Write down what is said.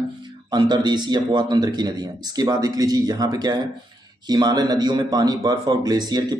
अंतर्देशीय अपवाह तंत्र की नदियां। इसके बाद देख लीजिए यहाँ पे क्या है, हिमालय नदियों में पानी बर्फ और ग्लेशियर के